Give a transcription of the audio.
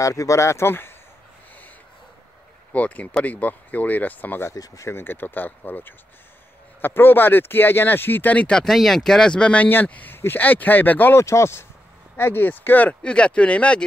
Árpi barátom. Volt kint padikba, jól érezte magát, és most jövünk egy totál galocsosz. Hát próbáld őt kiegyenesíteni, tehát ne ilyen keresztbe menjen, és egy helybe galocsasz, egész kör, ügetőnél meg.